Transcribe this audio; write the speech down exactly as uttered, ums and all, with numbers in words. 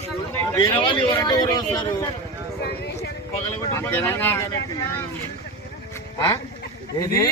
వేరే వాళ్ళు ఎవరంటే ఎవరు వస్తారు. పగలగొట్టి. అంతేనా? ఆ? ఏది?